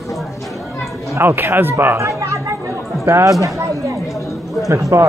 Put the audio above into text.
Al-Kasbah, Bab Mekbar.